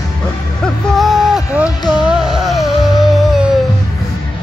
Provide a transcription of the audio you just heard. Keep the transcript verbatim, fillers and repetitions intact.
Was?